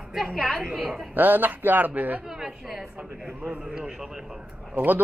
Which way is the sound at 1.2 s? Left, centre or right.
Right.